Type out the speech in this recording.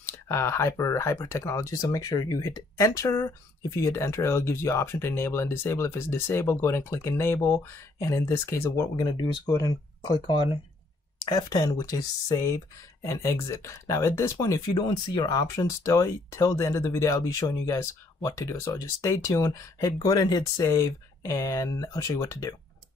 hyper technology. So make sure you hit enter. If you hit enter, it gives you option to enable and disable. If it's disabled, go ahead and click enable. And in this case, what we're going to do is go ahead and click on F10, which is save and exit. Now at this point, if you don't see your options till the end of the video, I'll be showing you guys what to do. So just stay tuned, go ahead and hit save, and I'll show you what to do.